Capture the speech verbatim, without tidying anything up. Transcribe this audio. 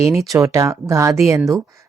లేని చోట గాదియందు.